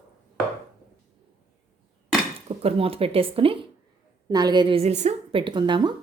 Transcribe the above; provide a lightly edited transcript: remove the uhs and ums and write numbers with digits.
Cooker మూత పెట్టేసుకుని 4-5 whistles పెట్టుకుందాము.